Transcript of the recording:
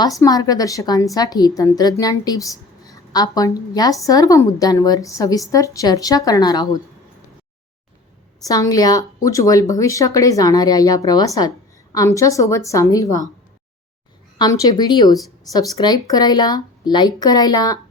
मार्गदर्शकांसाठी तंत्रज्ञान टिप्स. आपण या सर्व मुद्द्यांवर सविस्तर चर्चा करणार आहोत. चांगल्या उज्ज्वल भविष्याकडे जाणाऱ्या या प्रवासात आमच्यासोबत सामील व्हा. आमचे व्हिडिओज सबस्क्राईब करायला, लाईक करायला.